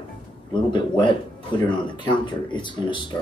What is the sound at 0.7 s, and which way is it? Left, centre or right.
Speech, centre.